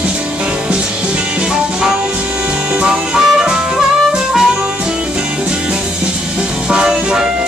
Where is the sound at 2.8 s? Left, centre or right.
Centre.